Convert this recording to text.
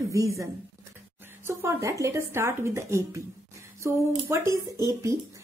Vision. So for that, let us start with the AP. So what is AP?